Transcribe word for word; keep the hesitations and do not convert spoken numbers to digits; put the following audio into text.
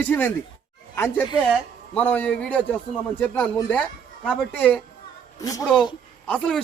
విషయం ఏంది అని చెప్పి మనం ఈ వీడియో చేస్తున్నామని చెప్పినాను ముందే. కాబట్టి ఇప్పుడు అసలు.